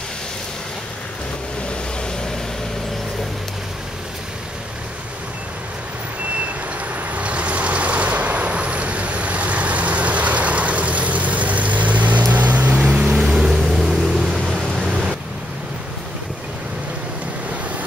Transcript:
(no speech)